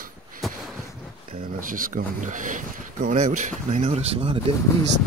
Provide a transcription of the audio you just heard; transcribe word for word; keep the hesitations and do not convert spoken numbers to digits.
And I was just going to, going out, and I noticed a lot of dead bees.